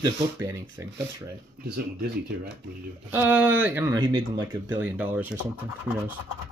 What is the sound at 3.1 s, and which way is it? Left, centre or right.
Speech, centre.